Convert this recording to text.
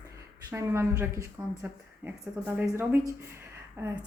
Przynajmniej mam już jakiś koncept, jak chcę to dalej zrobić. Chcę